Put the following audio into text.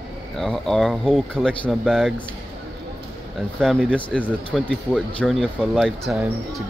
Our whole collection of bags. And family, this is the 24th journey of a lifetime to